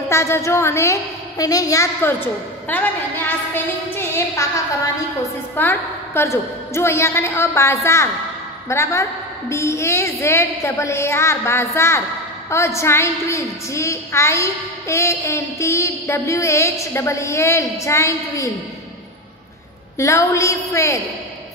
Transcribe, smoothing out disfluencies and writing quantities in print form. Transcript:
બોલતા જજો અને એને યાદ કરજો, બરાબર ને? અને આ સ્પેલિંગ છે એ પાકા કરવાની કોશિશ પણ કરજો. જો અહીંયા કને અ બાઝાર, બરાબર? BAZAAR, bazaar. A giant wheel, GIANTWHEEL, giant wheel. Lovely fair.